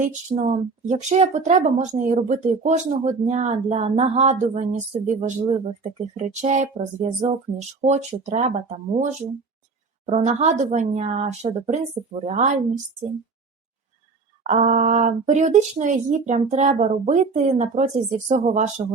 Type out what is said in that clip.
Якщо є потреба, можна її робити і кожного дня для нагадування собі важливих таких речей про зв'язок між хочу, треба та можу, про нагадування щодо принципу реальності. Періодично її прям треба робити на протязі всього вашого